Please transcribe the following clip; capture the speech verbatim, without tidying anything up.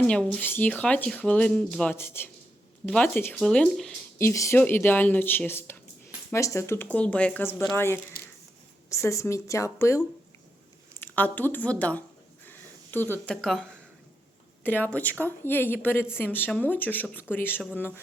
У всій хаті хвилин двадцять. двадцять хвилин, і все ідеально чисто. Бачите, тут колба, яка збирає все сміття, пил, а тут вода. Тут от така тряпочка. Я її перед цим ще мочу, щоб скоріше воно.